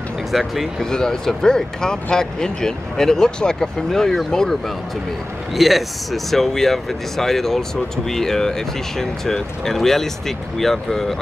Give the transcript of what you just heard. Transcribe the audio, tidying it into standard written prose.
Exactly. Because it's a very compact engine, and it looks like a familiar motor mount to me. Yes, so we have decided also to be efficient and realistic. We have